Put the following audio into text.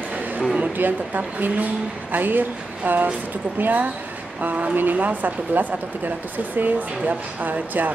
Kemudian tetap minum air secukupnya, minimal 1 gelas atau 300 cc setiap jam.